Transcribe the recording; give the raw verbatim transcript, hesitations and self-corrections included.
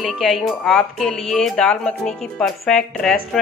लेके आई हूँ आपके लिए दाल मखनी की परफेक्ट रेस्टोरेंट।